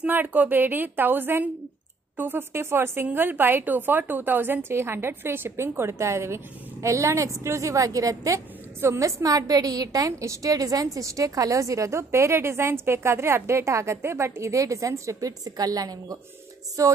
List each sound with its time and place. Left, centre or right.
0.0 s a woman's voice: right
9.0 s a woman's voice: right
16.8 s a woman's voice: right